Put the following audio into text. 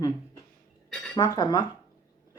มาค่ะมา